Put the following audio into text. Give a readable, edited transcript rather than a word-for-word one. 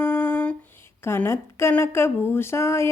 కనత్కనకభూషాయ.